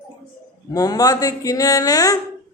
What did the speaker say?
মোমবাতি কিনে এনে।